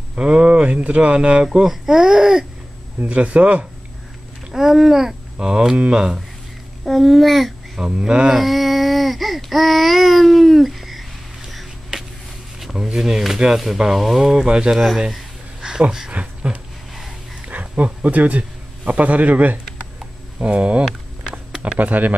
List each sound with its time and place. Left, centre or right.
0.1 s speech: centre
3.0 s speech: right
4.5 s speech: centre
6.8 s speech: centre
8.3 s babbling: centre
12.7 s speech: centre
15.0 s a sound: centre
16.1 s speech: right
17.5 s a sound: right
17.8 s a man's voice: right
21.3 s a sound: centre
21.7 s a man's voice: right